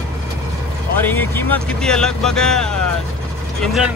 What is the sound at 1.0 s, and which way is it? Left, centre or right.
Speech, centre.